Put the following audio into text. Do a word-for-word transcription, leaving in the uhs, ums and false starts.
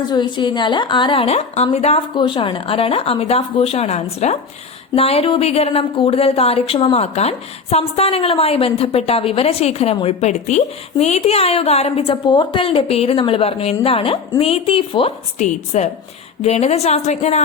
ചോദിച്ചു കഴിഞ്ഞാൽ ആരാണ്? അമിതാഭ് ഘോഷ് ആണ്. ആരാണ്? അമിതാഭ് ഘോഷ് ആണ് ആൻസർ. നയരൂപീകരണം കൂടുതൽ കാര്യക്ഷമമാക്കാൻ സംസ്ഥാനങ്ങളുമായി ബന്ധപ്പെട്ട വിവരശേഖരം ഉൾപ്പെടുത്തി നീതി ആയോഗ് ആരംഭിച്ച പോർട്ടലിന്റെ പേര് നമ്മൾ പറഞ്ഞു. എന്താണ്? നീതി ഫോർ സ്റ്റേറ്റ്സ്. ഗണിതശാസ്ത്രജ്ഞനായ.